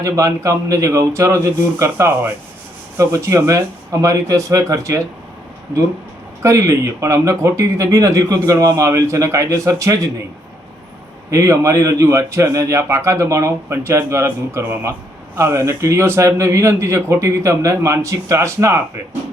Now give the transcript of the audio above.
જે બાંધકામને જે ગૌચરો જે દૂર કરતા હોય તો પછી અમે અમારી રીતે સ્વખર્ચે દૂર કરી લઈએ, પણ અમને ખોટી રીતે બિનઅધિકૃત ગણવામાં આવેલ છે અને કાયદેસર છે જ નહીં, એવી અમારી રજૂઆત છે. અને જે આ પાકા દબાણો પંચાયત દ્વારા દૂર કરવામાં આવે અને ટીડીઓ સાહેબને વિનંતી છે, ખોટી રીતે અમને માનસિક ત્રાસ ના આપે.